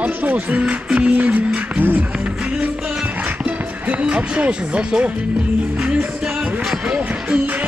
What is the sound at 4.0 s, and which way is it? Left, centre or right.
Speech, right.